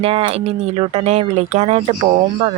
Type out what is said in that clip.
ഇനി നീലൂട്ടനെ വിളിക്കാനായിട്ട് പോകുമ്പോൾ.